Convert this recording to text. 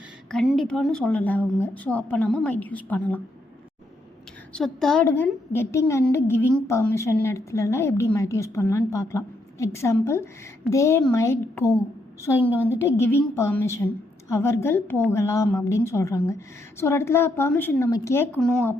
கண்டிப்பானு சொல்லலை அவங்க. ஸோ அப்போ நம்ம மைட் யூஸ் பண்ணலாம். So third one, getting and giving permission இடத்துலலாம் எப்படி மைட் யூஸ் பண்ணலான்னு பார்க்கலாம். Example, they might go. So இங்கே வந்துட்டு கிவிங் பர்மிஷன், அவர்கள் போகலாம் அப்படின்னு சொல்கிறாங்க. ஸோ ஒரு இடத்துல பர்மிஷன் நம்ம கேட்கணும்.